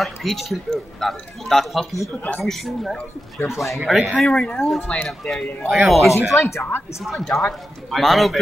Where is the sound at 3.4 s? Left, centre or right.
Left.